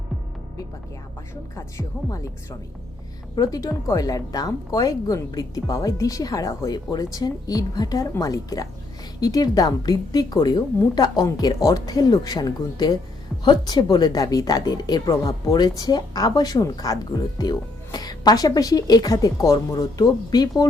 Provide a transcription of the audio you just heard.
বিপাকে আবাসন খাতসহ মালিক শ্রমিক। প্রতি টন কয়লার দাম কয়েক গুণ বৃদ্ধি পাওয়ায় দিশেহারা হয়ে পড়েছেন ইটভাটার মালিকরা। ইটের দাম বৃদ্ধি করেও মোটা অঙ্কের অর্থের লোকসান গুনতে হচ্ছে বলে দাবি তাদের। এর প্রভাব পড়েছে আবাসন খাতগুলোতেও। পাশাপাশি এ খাতে কর্মরত বিপুল।